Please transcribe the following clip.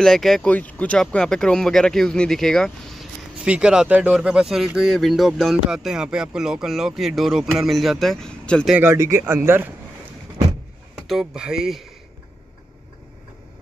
Black है, कोई कुछ आपको यहाँ पे क्रोम वगैरह की यूज़ नहीं दिखेगा। स्पीकर आता है डोर पे बस, और तो ये window up down का आता है। यहाँ पे आपको लॉक अनलॉक, ये डोर ओपनर मिल जाता है। चलते हैं गाड़ी के अंदर। तो भाई।